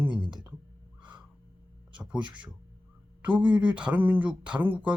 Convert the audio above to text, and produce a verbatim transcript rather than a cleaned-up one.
국민인데도. 자, 보십시오. 독일이 다른 민족, 다른 국가.